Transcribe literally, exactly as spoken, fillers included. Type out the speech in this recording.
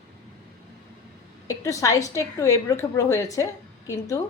একটু সাইজটা একটু এবড়ো খেবড়ো হয়েছে, কিন্তু।